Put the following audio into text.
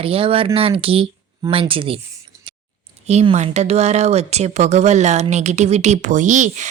పర్యావరణానికి మంచిది. ఈ మంట ద్వారా వచ్చే పొగ వల్ల నెగిటివిటీ పోయి.